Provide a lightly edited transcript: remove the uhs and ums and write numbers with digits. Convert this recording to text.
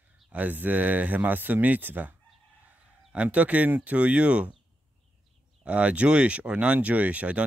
אז הם עשו מצווה. I'm talking to you, Jewish or non-Jewish, I don't.